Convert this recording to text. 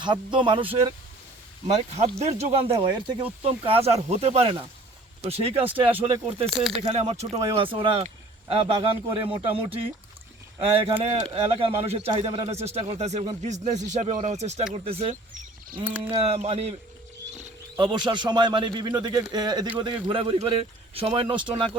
খাদ্য মানুষের মানে খাদ্যের যোগান দেওয়া, এর থেকে উত্তম কাজ আর হতে পারে না। তো সেই কাজটাই আসলে করতেছে, যেখানে আমার ছোট ভাইও আছে, ওরা বাগান করে মোটামুটি এখানে এলাকার মানুষের চাহিদা মেটানোর চেষ্টা করতেছে এবং বিজনেস হিসাবে ওরাও চেষ্টা করতেছে। মানে অবসর সময় মানে বিভিন্ন দিকে এদিক ওদিকে ঘোরাঘুরি করে সময় নষ্ট না করে।